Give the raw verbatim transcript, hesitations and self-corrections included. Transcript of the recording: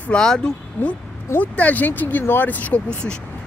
Muita gente ignora esses concursos.